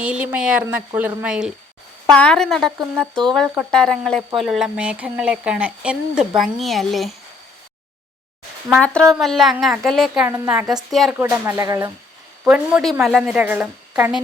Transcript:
നീലിമയാർന്ന കുളിർമയിൽ പാറി നടക്കുന്ന തൂവൽ കൊട്ടാരങ്ങളെപ്പോലുള്ള മേഘങ്ങളെ കാണാൻ എന്ത് ഭംഗിയല്ലേ. മാത്രവുമല്ല, അങ്ങ് അകലെ കാണുന്ന അഗസ്ത്യാർകൂട മലകളും പൊന്മുടി മലനിരകളും കണ്ണിന്.